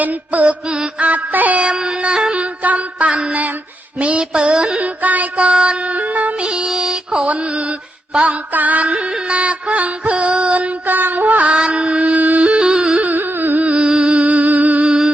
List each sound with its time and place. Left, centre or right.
0.0 s music: right
1.6 s music: right
2.6 s music: right
3.1 s music: right
4.8 s music: right
6.4 s music: right
6.7 s mantra: centre
8.1 s music: right
8.5 s music: right
10.8 s music: right
11.5 s music: right
12.5 s music: centre
13.0 s music: right
13.6 s music: right